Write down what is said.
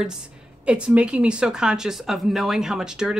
It's making me so conscious of knowing how much dirt